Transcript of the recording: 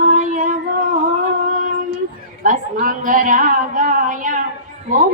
ఓం భస్మాంగరాగాయ ఓం.